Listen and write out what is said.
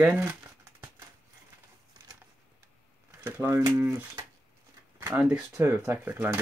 Again, Attack of the Clones, and disc 2 Attack of the Clones.